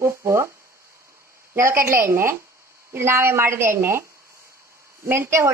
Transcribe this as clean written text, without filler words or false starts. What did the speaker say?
ಉಪ್ಪು, ನೆಲಕಡಲೆ ಎಣ್ಣೆ, ಇದು ನಾವೇ ಮಾಡಿದ ಎಣ್ಣೆ, ಮೆಂತೆ.